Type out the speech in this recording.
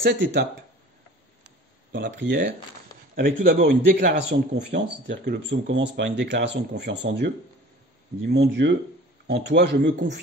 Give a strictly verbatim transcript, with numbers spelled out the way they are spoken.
Sept étapes dans la prière, avec tout d'abord une déclaration de confiance, c'est-à-dire que le psaume commence par une déclaration de confiance en Dieu. Il dit « Mon Dieu, en toi je me confie ».